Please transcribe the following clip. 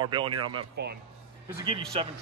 Bill in here, I'm gonna have fun. Because they give you 7.